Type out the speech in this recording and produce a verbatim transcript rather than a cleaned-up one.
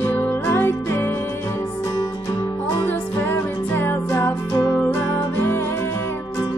You like this. All those fairy tales are full of it.